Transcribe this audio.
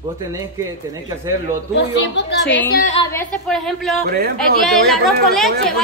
Vos tenés que hacer lo tuyo. Pues sí, porque a veces, por ejemplo, el día del arroz con leche.